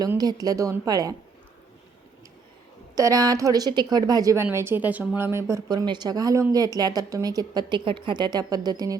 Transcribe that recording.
घेतलं 2 पळ्या. तर थोडीशी तिखट भाजी बनवायची, त्याच्यामुळं मी भरपूर मिरच्या घालून घेतल्या. तर तुम्ही कितपत तिखट खाता त्या पद्धतीने.